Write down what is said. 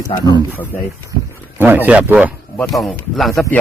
สานเฮาสิเข้าใจ โอ้ย แซ่บตัว บ่ต้องล้างแตะเปียก